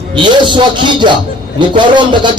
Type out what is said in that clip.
Yesu akija ni kwa Roho Mtakatifu.